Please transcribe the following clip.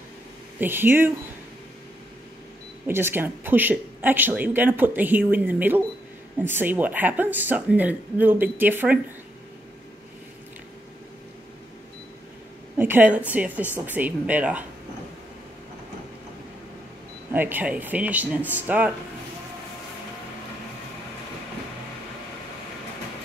The hue, we're just going to push it. Actually, we're going to put the hue in the middle and see what happens. Something a little bit different. Okay, let's see if this looks even better. Okay, finish and then start.